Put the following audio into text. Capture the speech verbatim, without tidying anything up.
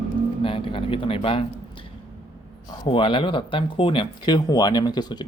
นะเดี๋ยวก่อนนะพี่ตรงไหนบ้าง หัวและลูกตัดแต้มคู่เนี่ย คือหัวเนี่ยมันคือ